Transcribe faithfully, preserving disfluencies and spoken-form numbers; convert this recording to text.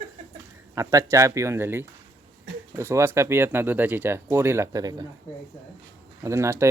आत्ताच चहा पिऊन झाली. सुहास का पियत ना दुधाची चहा, कोरी लागतं त्याका. अजून नाश्ता.